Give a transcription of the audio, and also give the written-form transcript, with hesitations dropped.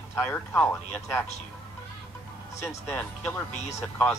Entire colony attacks you. Since then, killer bees have caused